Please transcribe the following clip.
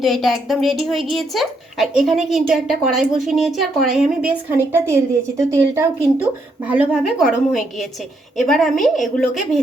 তো এটা একদম রেডি হয়ে গিয়েছে। আর এখানে কিন্তু একটা কড়াই বসিয়ে নিয়েছি, আর কড়াই আমি বেশ খানিকটা তেল দিয়েছি, তো তেলটাও কিন্তু ভালোভাবে গরম হয়ে গিয়েছে। এবার আমি এগুলোকে ভেজে